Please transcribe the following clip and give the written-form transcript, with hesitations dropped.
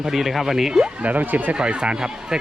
พอดีเลยครับวันนี้เดี๋ยวต้องชิมไส้กรอกอีสานครับไส้